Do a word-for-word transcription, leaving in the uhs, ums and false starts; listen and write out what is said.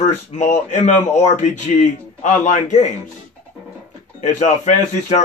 First M M O R P G online games. It's a Phantasy Star.